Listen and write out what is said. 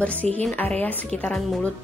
Bersihin area sekitaran mulut.